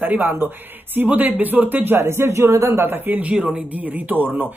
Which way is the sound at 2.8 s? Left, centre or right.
Right.